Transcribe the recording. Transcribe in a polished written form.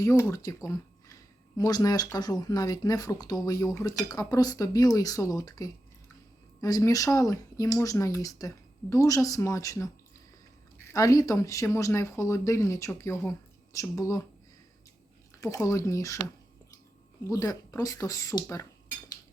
Йогуртиком. Можна, я ж кажу, навіть не фруктовий йогуртик, а просто білий солодкий. Змішали, і можна їсти. Дуже смачно. А літом ще можна і в холодильничок його, щоб було похолодніше. Буде просто супер.